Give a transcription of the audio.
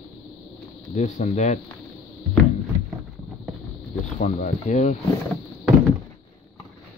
This and that, and this one right here.